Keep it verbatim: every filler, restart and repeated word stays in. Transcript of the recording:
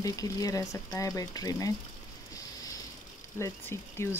के लिए रह सकता है बैटरी में। Let's see Tuesday.